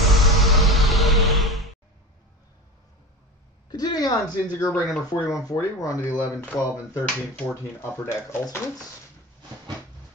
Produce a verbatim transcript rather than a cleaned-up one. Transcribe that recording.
Continuing on, C N C Group break number forty-one forty, we're on to the eleven twelve and thirteen fourteen Upper Deck Ultimates.